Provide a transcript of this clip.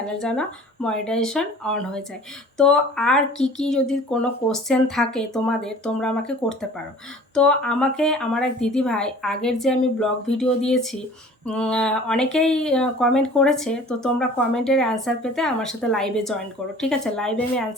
Channel যেন monetization on হয়ে যায়। তো আর কি কি যদি কোনো কোশ্চেন থাকে তোমাদের, তোমরা আমাকে করতে পারো। তো আমাকে আমার এক দিদিভাই আগের যে আমি ব্লগ ভিডিও দিয়েছি, অনেকেই কমেন্ট করেছে, তো তোমরা কমেন্টের অ্যান্সার পেতে আমার সাথে লাইভে জয়েন করো, ঠিক আছে? লাইভে আমি অ্যান্সার।